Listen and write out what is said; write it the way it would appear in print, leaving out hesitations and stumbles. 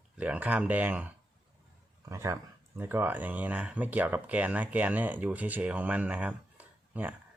เหลืองข้ามแดง นะครับ แล้วก็อย่างนี้นะ ไม่เกี่ยวกับแกนนะ แกนเนี่ยอยู่เฉยๆของมันนะครับ เนี่ย